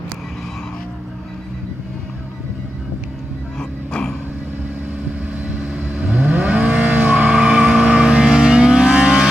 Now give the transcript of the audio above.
(no speech)